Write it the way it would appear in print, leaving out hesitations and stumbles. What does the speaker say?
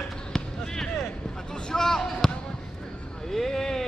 Attention.